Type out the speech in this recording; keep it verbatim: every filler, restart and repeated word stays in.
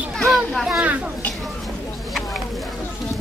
Szkoda.